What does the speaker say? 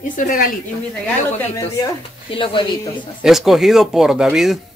Y su regalito. Y mi regalo que me dio. Y los huevitos. Escogido por David.